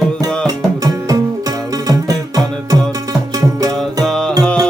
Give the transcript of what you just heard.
যাও রে, যাও রে পানে তর শুয়া।